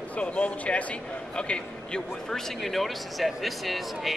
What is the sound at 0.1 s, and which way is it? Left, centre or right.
A man's voice, left.